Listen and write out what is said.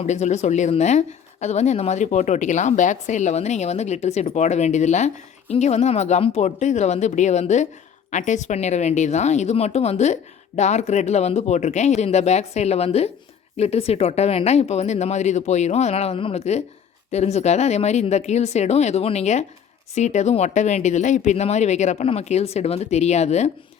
அப்படின்னு சொல்லியிருந்தேன். அது வந்து இந்த மாதிரி போட்டு ஒட்டிக்கலாம். பேக் சைடில் வந்து நீங்கள் வந்து கிளிட்டர் சீட்டு போட வேண்டியதில்லை. இங்கே வந்து நம்ம கம் போட்டு இதில் வந்து இப்படியே வந்து அட்டாச் பண்ணிட வேண்டியது தான். இது மட்டும் வந்து டார்க் ரெட்டில் வந்து போட்டிருக்கேன். இது இந்த பேக் சைடில் வந்து கிளிட்டர் சீட் ஒட்ட வேண்டாம். இப்போ வந்து இந்த மாதிரி இது போயிடும். அதனால் வந்து நம்மளுக்கு தெரிஞ்சுக்காது. அதே மாதிரி இந்த கீழ் சைடும் எதுவும் நீங்கள் சீட் எதுவும் ஒட்ட வேண்டியதில்லை. இப்போ இந்த மாதிரி வைக்கிறப்ப நம்ம கீழ் சைடு வந்து தெரியாது.